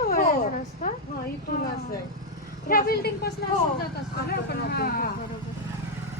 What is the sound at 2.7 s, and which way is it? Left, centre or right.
Speech, left.